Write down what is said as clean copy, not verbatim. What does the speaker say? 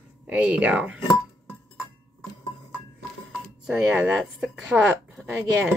There you go. So yeah, that's the cup again.